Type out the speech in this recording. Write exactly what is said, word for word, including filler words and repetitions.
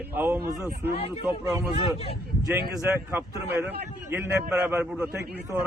Havamızı, suyumuzu, toprağımızı Cengiz'e kaptırmayalım. Gelin hep beraber burada tek vücut olarak.